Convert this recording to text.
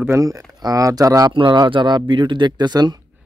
আর আপনারা যারা ভিডিওটি দেখতেছেন।